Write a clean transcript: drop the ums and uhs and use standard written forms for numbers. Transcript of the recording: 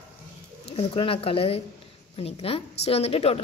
அதுக்குள்ளே நான் கலர் பண்ணிக்கிறேன். ஸோ வந்துட்டு டோட்டல்.